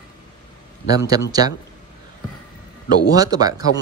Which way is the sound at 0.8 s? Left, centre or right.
Centre.